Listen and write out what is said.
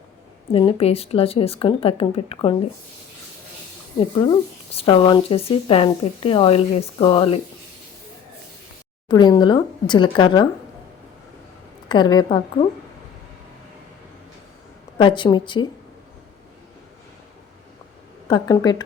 దీన్ని పేస్ట్లా చేసుకొని పక్కన పెట్టుకోండి. ఇప్పుడు స్టవ్ ఆన్ చేసి ప్యాన్ పెట్టి ఆయిల్ వేసుకోవాలి. ఇప్పుడు ఇందులో జీలకర్ర, కరివేపాకు, పచ్చిమిర్చి, పక్కన పెట్టు.